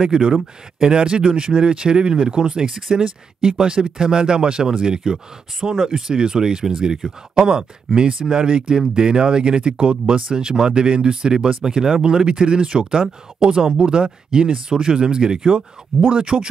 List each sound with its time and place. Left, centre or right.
0.0 s speech: right
5.1 s speech: centre
7.4 s speech: right
16.3 s speech: right